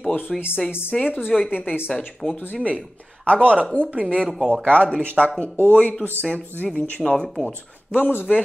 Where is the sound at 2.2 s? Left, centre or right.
Left.